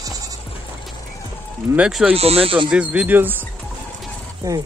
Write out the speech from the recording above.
Make sure you comment on these videos.